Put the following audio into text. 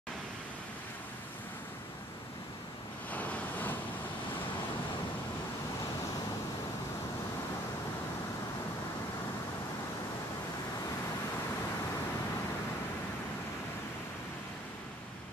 (no speech)